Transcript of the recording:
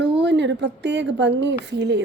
ബ്ലൂവിനൊരു പ്രത്യേക ഭംഗി ഫീൽ.